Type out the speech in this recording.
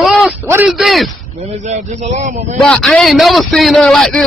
What is this? Man, it's just a llama, man. But I ain't never seen nothing like this.